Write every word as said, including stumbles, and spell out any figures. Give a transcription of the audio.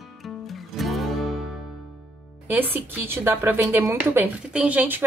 Esse kit dá pra vender muito bem, porque tem gente que